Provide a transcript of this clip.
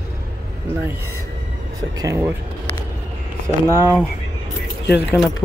Nice. It's a Kenwood. So now just gonna put.